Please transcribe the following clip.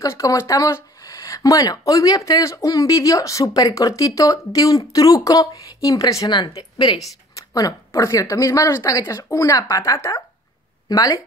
Chicos, ¿cómo estamos? Bueno, hoy voy a traeros un vídeo súper cortito de un truco impresionante. Veréis. Bueno, por cierto, mis manos están hechas una patata, ¿vale?